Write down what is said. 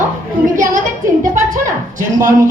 তুমি কি আমাদের চিনতে পারছো না? চেনবার মতো।